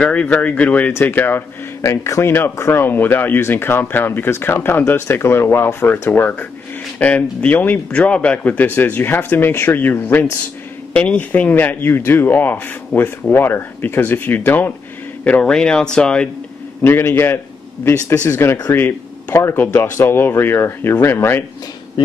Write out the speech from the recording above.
Very, very good way to take out and clean up chrome without using compound, because compound does take a little while for it to work. And the only drawback with this is you have to make sure you rinse anything that you do off with water, because if you don't, it'll rain outside and you're going to get this is going to create particle dust all over your rim, right?